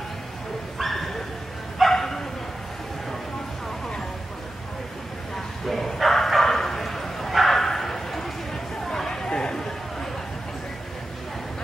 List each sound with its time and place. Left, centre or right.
0.7 s bow-wow: centre
5.3 s bow-wow: centre
8.8 s chatter: centre